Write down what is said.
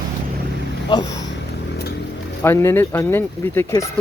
Of. Annen bir de Casper.